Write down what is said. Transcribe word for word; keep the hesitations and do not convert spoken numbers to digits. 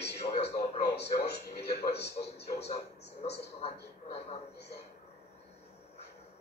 Si je renverse dans le plan en serrant, je suis immédiatement à distance de tir aux armes. Seulement, c'est trop rapide pour l'avoir au désert.